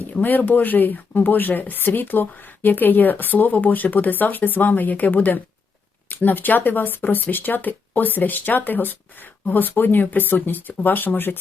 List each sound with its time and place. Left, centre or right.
0.0 s speech: left